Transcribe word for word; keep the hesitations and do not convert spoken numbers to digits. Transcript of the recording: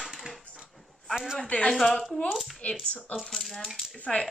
I love this. Look, whoop. It's up on there. It's like.